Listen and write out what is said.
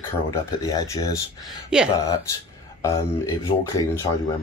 Curled up at the edges. Yeah. But it was all clean and tidy when